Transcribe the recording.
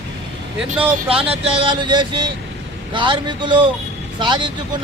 ఎన్నో ప్రాణత్యాగాలు చేసి కార్మికులు సాధించుకున్న.